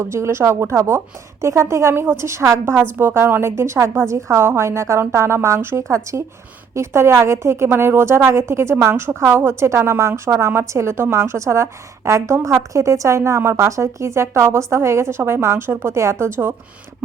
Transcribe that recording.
সবজিগুলো সব উঠাবো। তো এখান থেকে আমি হচ্ছে শাক ভাজবো, কারণ অনেকদিন শাক ভাজি খাওয়া হয় না, কারণ টানা মাংসই খাচ্ছি। ইফতারি আগে থেকে মানে রোজার আগে থেকে যে মাংস খাওয়া হচ্ছে টানা মাংস, আর আমার ছেলে তো মাংস ছাড়া একদম ভাত খেতে চায় না। আমার বাসার কি যে একটা অবস্থা হয়ে গেছে, সবাই মাংসের প্রতি এত ঝোঁক।